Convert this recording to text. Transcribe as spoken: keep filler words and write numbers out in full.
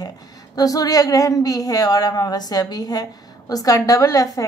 है। तो सूर्य ग्रहण भी है और अमावस्या भी है, उसका डबल इफेक्ट।